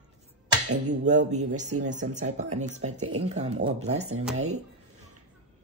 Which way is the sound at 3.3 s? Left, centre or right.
Right.